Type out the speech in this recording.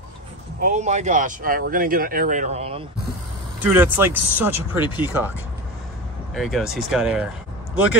Oh my gosh. All right, we're gonna get an aerator on him. Dude, that's like such a pretty peacock. There he goes, he's got air. Look